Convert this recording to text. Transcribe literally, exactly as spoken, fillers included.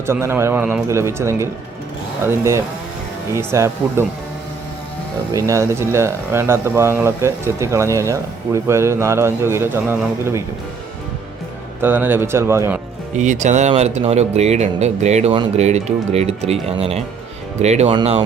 ചന്ദന മരമാണ് നമുക്ക് ലഭിച്ചതെങ്കിൽ അതിന്റെ ഈ സാപ്വുഡും പിന്നെ അതിന്റെ ചില വേണ്ടാത്ത ഭാഗങ്ങളൊക്കെ ചെത്തിക്കളഞ്ഞു കഴിഞ്ഞാൽ കൂടിപ്പോയാൽ ഒരു നാലോ അഞ്ചോ കിലോ ചന്ദനം നമുക്ക് ലഭിക്കും. അത്ര തന്നെ ലഭിച്ചാൽ ഭാഗ്യമാണ്. ഈ ചന്ദന മരത്തിന് ഓരോ ഗ്രേഡ് ഉണ്ട്. Grade one, grade two, grade three. അങ്ങനെ ഗ്രേഡ് വൺ.